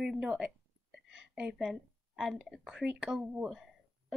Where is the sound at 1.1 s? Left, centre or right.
Centre.